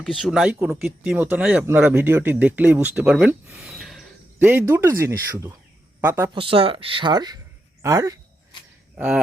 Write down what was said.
কিছু নাই, কোনো কৃত্রিমতা নাই, আপনারা ভিডিওটি দেখলেই বুঝতে পারবেন। তো এই দুটো জিনিস শুধু, পাতা পচা সার আর